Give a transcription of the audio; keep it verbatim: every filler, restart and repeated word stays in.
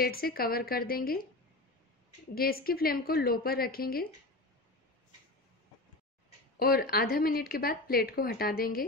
Plate से cover कर देंगे। गैस की फ्लेम को लो पर रखेंगे और आधा मिनट के बाद प्लेट को हटा देंगे।